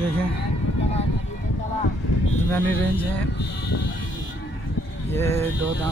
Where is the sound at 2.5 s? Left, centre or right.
Centre.